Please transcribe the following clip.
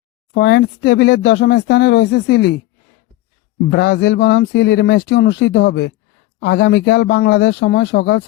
Points টেবিলের দশম স্থানে রয়েছে চিলি। ব্রাজিল বনাম চিলির ম্যাচটি অনুষ্ঠিত হবে আগামীকাল বাংলাদেশ সময় সকাল।